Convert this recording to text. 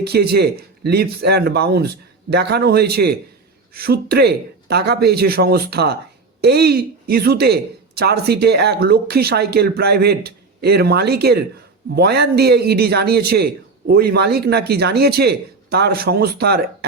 দেখিয়েছে lips and bounds দেখানো হয়েছে, সূত্রে টাকা পেয়েছে সংস্থা। এই ইস্যুতে চার্জশিটে এক লক্ষ্মী সাইকেল প্রাইভেট এর মালিকের বয়ান দিয়ে ইডি জানিয়েছে, ওই মালিক নাকি জানিয়েছে তার সংস্থার।